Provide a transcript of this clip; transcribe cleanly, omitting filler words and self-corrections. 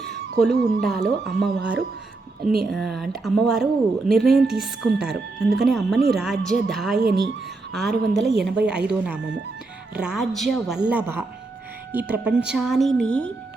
కొలు ఉండాలో అమ్మవారు అంటే అమ్మవారు నిర్ణయం తీసుకుంటారు. అందుకని అమ్మని రాజ్యదాయని 685వ నామము. రాజ్యవల్లభ, ఈ ప్రపంచాన్ని.